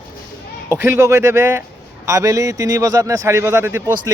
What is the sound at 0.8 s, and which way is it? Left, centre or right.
Speech, right.